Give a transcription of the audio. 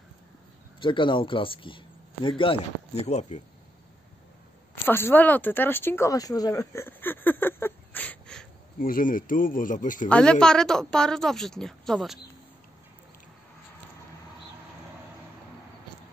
Czeka na oklaski. Niech gania, niech łapie. Patrz, dwa loty, teraz cinkować możemy. Murzyny tu, bo zapeszty Ale parę dobrze tnie. Zobacz.